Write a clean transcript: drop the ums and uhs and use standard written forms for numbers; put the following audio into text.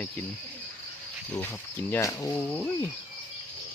กิน ดูครับกินหญ้าโอ้ย